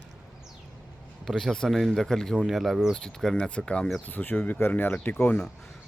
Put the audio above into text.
प्रशासनाने दखल घेऊन याला व्यवस्थित करण्याचं काम, याचं सुशोभीकरण, याला टिकवणं.